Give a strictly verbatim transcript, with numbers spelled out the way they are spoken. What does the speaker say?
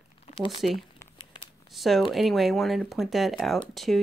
We'll see. So anyway, I wanted to point that out to